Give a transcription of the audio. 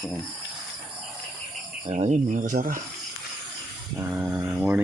Ayan. Ayun mga kasaka. Morning.